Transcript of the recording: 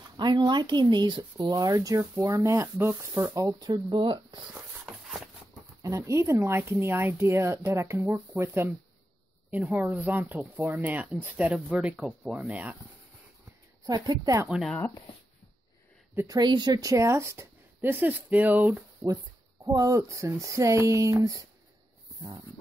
I'm liking these larger format books for altered books. And I'm even liking the idea that I can work with them in horizontal format instead of vertical format. So I picked that one up. The Treasure Chest. This is filled with quotes and sayings.